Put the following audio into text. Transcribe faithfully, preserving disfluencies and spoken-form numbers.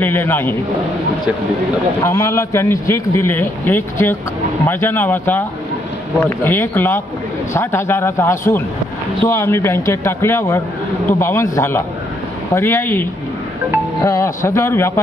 दिलेले नाही. आम्हाला त्यांनी चेक दिले. एक चेक माझ्या नावाचा एक लाख साठ हजाराचा असून तो आम्ही बँकेत टाकल्यावर तो बाउन्स झाला. पर्यायी अ, सदर व्यापारी.